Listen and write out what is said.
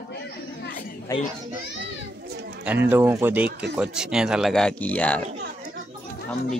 भाई इन लोगों को देख के कुछ ऐसा लगा कि यार हम भी।